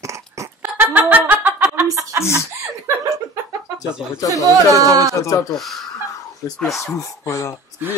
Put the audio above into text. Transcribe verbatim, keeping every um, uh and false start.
Oh, oh, miskin. Tiens-toi, retiens-toi, C'est bon, là. retiens-toi, retiens-toi. Respire. Souffle, voilà. Parce que lui,